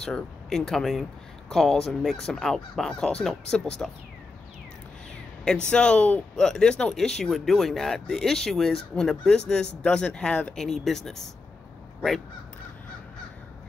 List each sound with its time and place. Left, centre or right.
0.0 s speech: centre
5.7 s speech: centre